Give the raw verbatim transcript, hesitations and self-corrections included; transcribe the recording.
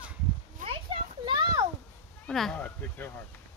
Hij is zo groot. Ora. Ja, het prikt heel hard.